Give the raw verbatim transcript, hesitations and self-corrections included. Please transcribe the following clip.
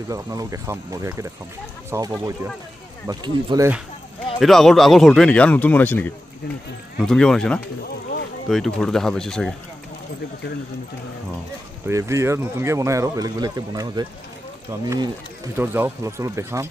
এইবিলাক আপোনালোক দেখাম, বঢ়িয়াকৈ দেখাম, চাব পাব এতিয়া। বাকী ইফালে এইটো আগৰ আগৰ ঘৰটোৱে নেকি আৰু নতুন বনাইছে নেকি? নতুনকৈ বনাইছে না? তো এইটো ঘৰটো দেখা পাইছে চাগে। অঁ, তো এভৰি ইয়াৰ নতুনকৈ বনায় আৰু বেলেগ বেলেগকৈ বনাই যায়। তো আমি ভিতৰত যাওঁ, অলপ চলপ দেখাম।